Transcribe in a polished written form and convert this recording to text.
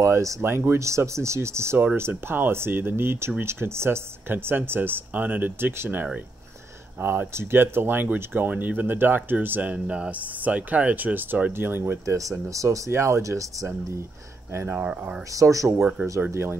Was Language, Substance Use Disorders, and Policy, the need to reach consensus on an addictionary. To get the language going. Even the doctors and psychiatrists are dealing with this, and the sociologists and our social workers are dealing.